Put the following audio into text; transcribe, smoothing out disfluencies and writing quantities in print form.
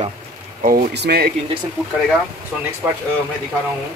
और इसमें एक इंजेक्शन पुट करेगा। So next part मैं दिखा रहा हूँ।